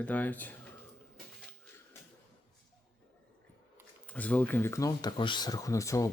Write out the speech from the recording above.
Виглядають. З великим вікном, також за рахунок цього.